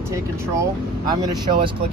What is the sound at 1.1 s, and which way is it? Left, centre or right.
Speech, centre.